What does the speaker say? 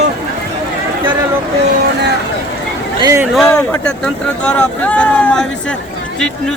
અત્યારે લોકોને એ ન આવવા માટે તંત્ર દ્વારા અપીલ કરવામાં આવી છે. Street news.